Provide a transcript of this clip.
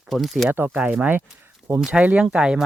ผลเสียต่อไก่ไหมผมใช้เลี้ยงไก่มา